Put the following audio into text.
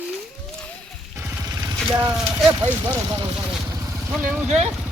એટલે એ ભાઈ, બરો બરો બરો. શું લેવું છે?